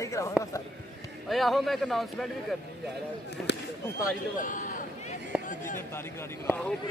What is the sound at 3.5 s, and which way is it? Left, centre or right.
Speech, left.